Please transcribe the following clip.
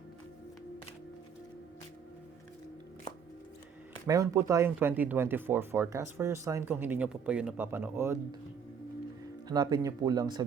Meron po tayong 2024 forecast for your sign. Kung hindi nyo po yun napapanood, hanapin nyo po lang sa